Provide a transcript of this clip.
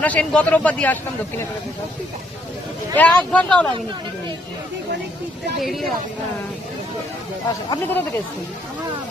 আমরা সেদিন গত রোববার দিয়ে আসলাম দক্ষিণেশ্বরে প্রসাদ, এক ঘন্টাও লাগেনি পুজো দিতে। দেরি হবে। হ্যাঁ। আচ্ছা, আপনি কোথা থেকে এসেছেন?